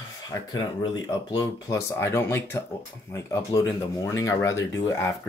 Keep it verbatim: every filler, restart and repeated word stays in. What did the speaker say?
I couldn't really upload. Plus, I don't like to like upload in the morning. I rather do it after.